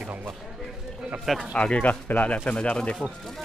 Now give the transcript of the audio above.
दिखाऊंगा। अब तक आगे का फिलहाल ऐसा नज़ारा देखो।